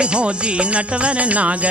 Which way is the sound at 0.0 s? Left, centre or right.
Right.